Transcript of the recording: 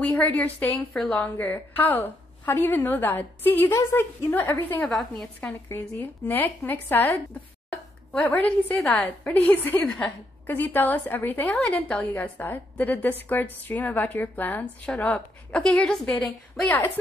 We heard you're staying for longer. How? How do you even know that? See, you guys, like, you know everything about me. It's kind of crazy. Nick said? The fuck? Where did he say that? Where did he say that? Because you tell us everything. Oh, I didn't tell you guys that. Did a Discord stream about your plans? Shut up. Okay, you're just baiting. But yeah, it's